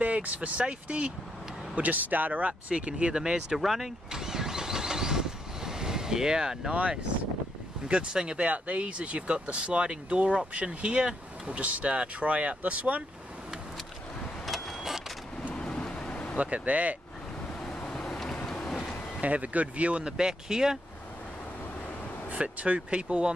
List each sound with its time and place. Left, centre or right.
0.0 s speech: right
2.9 s vehicle: centre
6.7 s speech: right
7.9 s speech: centre
14.4 s vehicle: centre
15.4 s vehicle: left
15.9 s a sound: left
16.3 s speech: right
17.6 s vehicle: centre
19.2 s speech: right; by 20.8 s centre
22.3 s speech: right